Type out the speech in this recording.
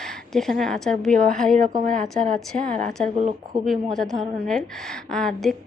যেখানে আচার বাহারি রকমের আচার আছে, আর আচারগুলো খুবই মজা ধরনের। আর দেখতে।